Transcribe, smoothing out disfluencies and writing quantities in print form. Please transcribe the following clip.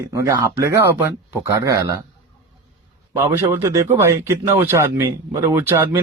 मग आपले गाव आपण फुकाट खायला. बाबूशा बोलते, देखो भाई, कितना ऊंचा आदमी. बरं, ऊंचा आदमी.